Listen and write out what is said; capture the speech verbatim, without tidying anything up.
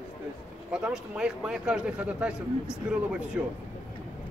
Потому что моих, моя каждое ходатайство вскрыло бы все.